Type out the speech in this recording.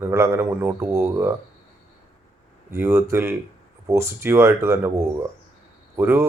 നിങ്ങളങ്ങനെ മുന്നോട്ട് പോവുക, ജീവിതത്തിൽ പോസിറ്റീവായിട്ട് തന്നെ പോവുക. ഒരു